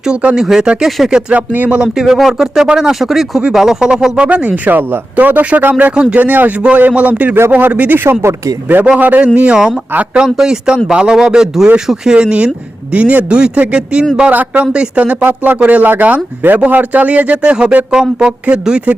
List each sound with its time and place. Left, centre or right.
0.2 s speech: right
0.4 s speech: centre
1.3 s speech: right
1.7 s speech: centre
4.3 s speech: right
5.9 s speech: right
6.1 s speech: right
7.9 s speech: right
8.2 s speech: right
8.6 s speech: right
9.6 s speech: centre
14.3 s speech: right